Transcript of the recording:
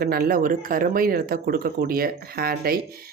நல்ல ஒரு கருமை நிறத்தை கொடுக்கக்கூடிய ஹேர் டை.